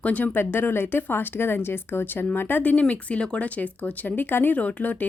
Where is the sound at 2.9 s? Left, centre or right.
Centre.